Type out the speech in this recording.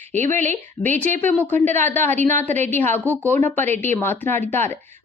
ಈ ವೇಳೆ ಬಿಜೆಪಿ ಮುಖಂಡರಾದ ಹರಿನಾಥ ರೆಡ್ಡಿ ಹಾಗೂ ಕೋಣಪ್ಪ ರೆಡ್ಡಿ ಮಾತನಾಡಿದ್ದಾರೆ.